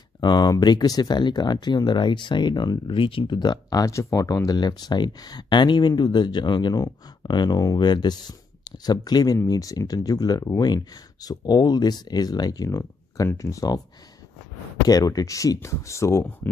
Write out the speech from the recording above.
Brachiocephalic artery on the right side, on reaching to the arch of aorta on the left side, and even to the where this subclavian meets internal jugular vein. So all this is like, contents of carotid sheath. So